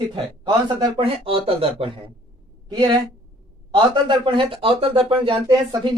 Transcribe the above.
है। कौन सा दर्पण है? अवतल दर्पण है। क्लियर है? अवतल दर्पण है तो अवतल दर्पण जानते हैं सभी।